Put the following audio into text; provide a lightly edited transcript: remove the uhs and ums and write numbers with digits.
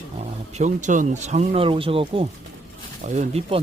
병천 장날 오셔갖고, 여기 밑반.